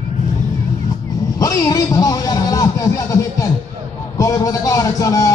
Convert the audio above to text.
No niin, Rinta-Kauhajärvi lähtee sieltä sitten. 38.